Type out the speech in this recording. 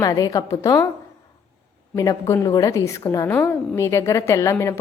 అదే కప్పుతో మినపగుండ్లు కూడా తీసుకున్నాను. మీ దగ్గర తెల్ల మినప